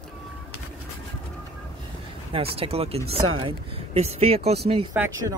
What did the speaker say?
Now let's take a look inside. This vehicle is manufactured